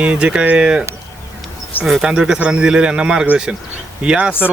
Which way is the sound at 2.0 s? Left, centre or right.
Centre.